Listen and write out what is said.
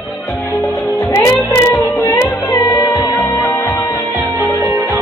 Renmen.